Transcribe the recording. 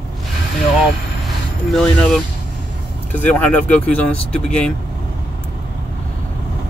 You know, all a million of them. Because they don't have enough Gokus on this stupid game.